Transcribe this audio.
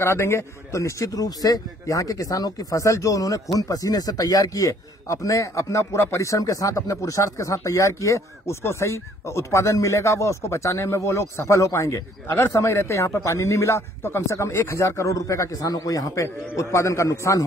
करा देंगे तो निश्चित रूप से यहाँ के किसानों की फसल जो उन्होंने खून पसीने से तैयार की है, अपना पूरा परिश्रम के साथ, अपने पुरुषार्थ के साथ तैयार किए, उसको सही उत्पादन मिलेगा, वो उसको बचाने में वो लोग सफल हो पाएंगे। अगर समय रहते यहाँ पर पानी नहीं मिला तो कम से कम 1000 करोड़ रुपए का किसानों को यहाँ पे उत्पादन का नुकसान।